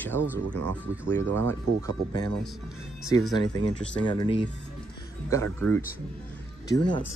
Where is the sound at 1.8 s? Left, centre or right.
Centre.